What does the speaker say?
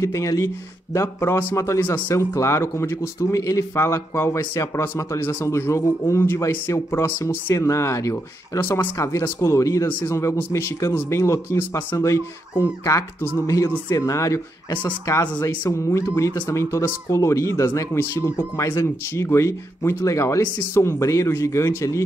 Que tem ali da próxima atualização. Claro, como de costume, ele fala qual vai ser a próxima atualização do jogo, onde vai ser o próximo cenário. Olha só umas caveiras coloridas, vocês vão ver alguns mexicanos bem louquinhos passando aí com cactos no meio do cenário. Essas casas aí são muito bonitas também, todas coloridas, né, com um estilo um pouco mais antigo aí, muito legal. Olha esse sombreiro gigante ali.